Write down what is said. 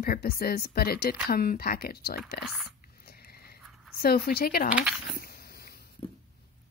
Purposes, but it did come packaged like this. So if we take it off,